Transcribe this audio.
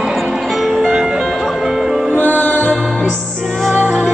Mag-isa.